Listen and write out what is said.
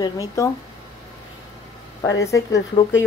Enfermito. Parece que el flu que yo